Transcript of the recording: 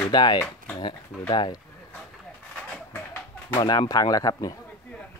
อยู่ได้นะฮะอยู่ได้ หม้อน้ำพังแล้วครับนี่